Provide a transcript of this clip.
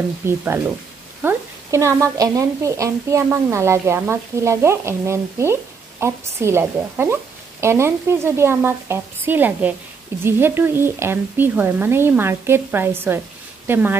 MP পালোঁ, হ'ল। কিন্তু আমাক NNP MP আমাক নালাগে, আমাক কি লাগে? NNP FC লাগে, হয়নে? NNP যদি আমাক FC লাগে, যিহেতু ই MP হয়, মানে ই মাৰ্কেট প্ৰাইচ হয়, তে।